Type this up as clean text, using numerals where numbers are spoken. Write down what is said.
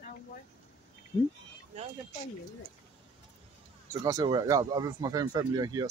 So yeah, I with my family are here.